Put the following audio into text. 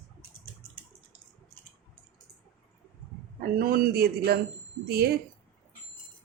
আর নুন দিয়ে দিলাম, দিয়ে।